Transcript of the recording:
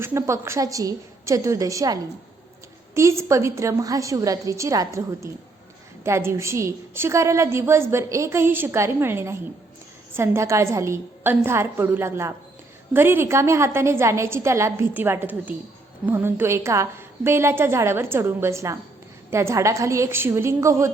कृष्ण पक्षाची चतुर्दशी आली. तीच पवित्र महाशिवरात्रीची रात्र होती. त्या दिवशी शिकाऱ्याला दिवसभर एकही शिकारी मिळाली नाही. संध्याकाळ झाली, अंधार पडू लागला. घरी रिकाम्या हाताने जाण्याची त्याला भीती वाटत होती, म्हणून तो एका बेलाच्या झाडावर चढून बसला. त्या झाडाखाली एक शिवलिंग होते.